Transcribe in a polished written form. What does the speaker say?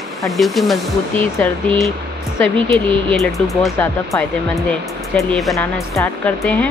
हड्डियों की मजबूती, सर्दी सभी के लिए ये लड्डू बहुत ज़्यादा फ़ायदेमंद है। चलिए बनाना स्टार्ट करते हैं।